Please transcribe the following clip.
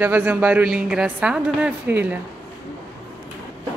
Vai fazer um barulhinho engraçado, né, filha?